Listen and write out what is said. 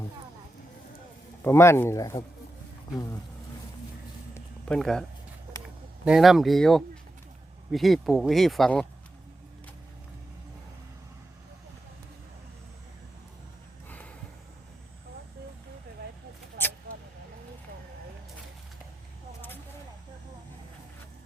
ประมาณนี้แหละครับ เพิ่นก็ แนะนำดีอยู่ วิธีปลูกวิธีฝัง